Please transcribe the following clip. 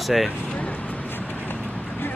Say.